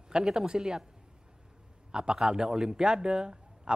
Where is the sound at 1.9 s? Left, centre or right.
Right.